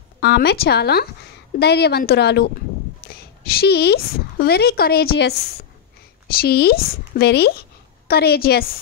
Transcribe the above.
ఆమె చాలా ధైర్యవంతురాలు. She is very courageous. She is very courageous.